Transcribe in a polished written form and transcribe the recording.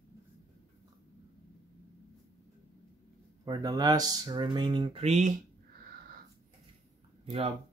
For the last remaining three, we have